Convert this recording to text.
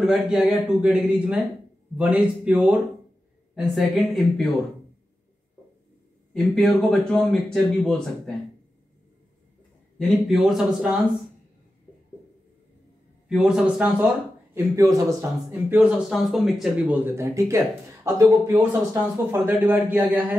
Divide किया गया two categories में, one is pure and second impure. Impure को बच्चों हम मिक्सचर भी बोल सकते हैं, यानी प्योर सबस्टांस और impure substance. Impure substance को मिक्सचर भी बोल देते हैं, ठीक है। अब देखो प्योर सबस्टांस को फर्दर डिवाइड किया गया है।